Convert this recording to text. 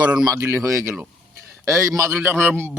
মাদুলি হয়ে গেল। এই মাদুলিটা আপনার।